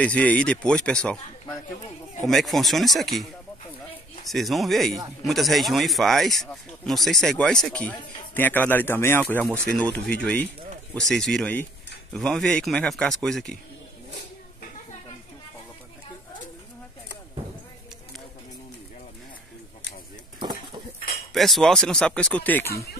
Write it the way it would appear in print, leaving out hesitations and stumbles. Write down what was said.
Vocês verem aí depois, pessoal, como é que funciona isso aqui. Vocês vão ver aí. Muitas regiões faz. Não sei se é igual a isso aqui. Tem aquela dali também, ó, que eu já mostrei no outro vídeo aí. Vocês viram aí. Vamos ver aí como é que vai ficar as coisas aqui. Pessoal, você não sabe o que eu escutei aqui.